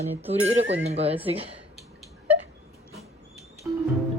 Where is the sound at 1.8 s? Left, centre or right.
Centre.